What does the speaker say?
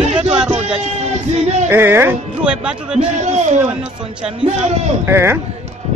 Ndinoitwa Roda Chifuruse. Ndiri webato reTriple C reVaNelson Chamisa.